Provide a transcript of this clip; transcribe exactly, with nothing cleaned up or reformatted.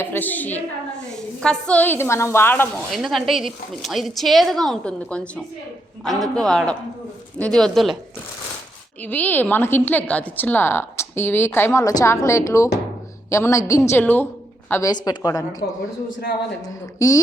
Fresh కస్సు. ఇది మనం వాడము, ఎందుకంటే ఇది ఇది చేదుగా ఉంటుంది కొంచెం, అందుకు వాడం. ఇది వద్దులే. ఇవి మనకి ఇంట్లో కాదు చిన్న ఇవి కైమాలో చాక్లెట్లు, ఏమన్నా గింజలు అవి వేసి పెట్టుకోవడానికి. చూసి రావాలి ముందు. ఈ.